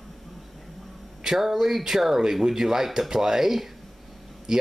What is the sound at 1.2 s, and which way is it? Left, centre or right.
Speech, centre.